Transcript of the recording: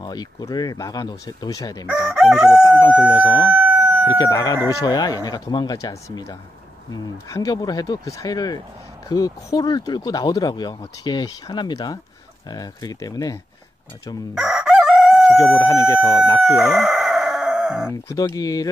입구를 막아 놓으셔야 됩니다. 고무줄을 빵빵 돌려서 그렇게 막아 놓으셔야 얘네가 도망가지 않습니다. 한 겹으로 해도 그 사이를, 그 코를 뚫고 나오더라고요. 되게 희한합니다. 그렇기 때문에 좀 두 겹으로 하는 게 더 낫고요. 구더기를.